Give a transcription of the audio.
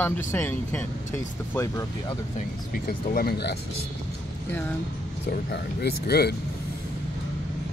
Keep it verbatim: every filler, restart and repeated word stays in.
I'm just saying you can't taste the flavor of the other things because the lemongrass is Yeah. it's overpowering. But it's good.